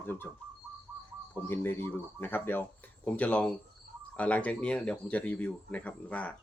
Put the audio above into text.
ท่านผู้ชม ผมเห็นในรีวิวนะครับ เดี๋ยวผมจะลอง หลังจากนี้เดี๋ยวผมจะรีวิวนะครับว่า